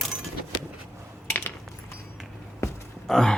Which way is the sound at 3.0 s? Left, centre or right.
Centre.